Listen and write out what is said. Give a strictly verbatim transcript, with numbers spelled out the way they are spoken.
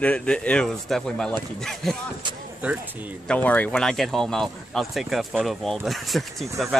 It, it was definitely my lucky day. thirteen. Don't worry, when I get home, I'll I'll take a photo of all the thirteen stuff.